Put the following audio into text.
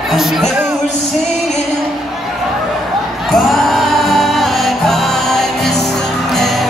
And they were singing, bye bye, Miss America.